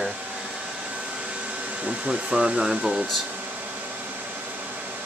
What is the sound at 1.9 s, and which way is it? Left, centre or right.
Speech, centre.